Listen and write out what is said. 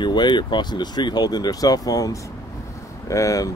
Your way or crossing the street holding their cell phones. And